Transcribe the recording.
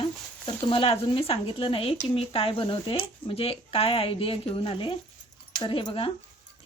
तर तुम्हाला अजून मी सांगितलं नाही की मी काय बनवते, म्हणजे काय आयडिया घेऊन आले. तर हे बघा.